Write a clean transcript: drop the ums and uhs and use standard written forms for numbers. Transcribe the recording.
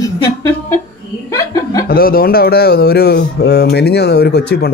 അതോ അതുകൊണ്ട് അവിടെ ഒരു മെലിഞ്ഞ ഒരു കൊച്ചി.